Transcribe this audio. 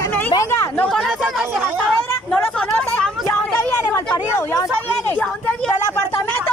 Venga, ¿no conoce al concejal Saavedra? ¿No lo conoce? ¿Y a dónde viene, malparido? ¿Y a dónde viene? ¿Del apartamento?